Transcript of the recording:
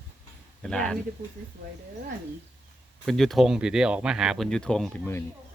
เวลา มีแต่ผู้สวยๆเด้อนี่ เพิ่นอยู่ทงพี่ได้ออกมาหาเพิ่นอยู่ทงพี่มื้อนี้